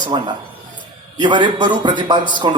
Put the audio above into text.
ಬಸವಣ್ಣ ಇವರಿಬ್ಬರು ಪ್ರತಿಪಾದಿಸಿಕೊಂಡು.